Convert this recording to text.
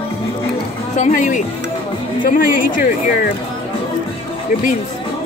Show them how you eat. Show them how you eat your beans.